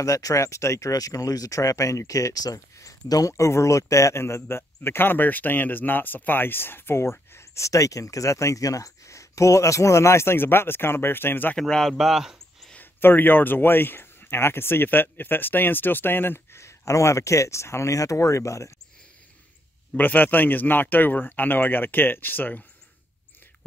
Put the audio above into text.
That trap staked, or else you're going to lose the trap and your catch. So don't overlook that. And the Conibear stand does not suffice for staking, because that thing's going to pull up. That's one of the nice things about this Conibear stand is I can ride by 30 yards away and I can see if that stand's still standing. I don't have a catch. I don't even have to worry about it. But if that thing is knocked over, I know I got a catch. So.